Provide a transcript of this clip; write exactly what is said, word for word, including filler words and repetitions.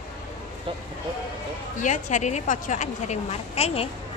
Tok, tok, tok. Iya, jarine pojokan jare Umar. Kae.